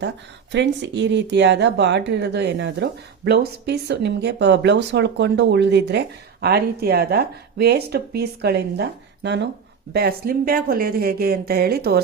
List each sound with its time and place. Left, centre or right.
0.5 s a woman's voice: right